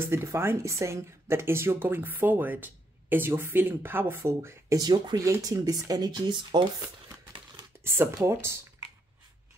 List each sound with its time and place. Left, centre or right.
0.1 s speech: right
4.7 s speech: right
8.2 s speech: right